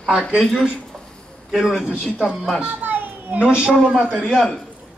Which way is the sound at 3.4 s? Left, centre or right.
Centre.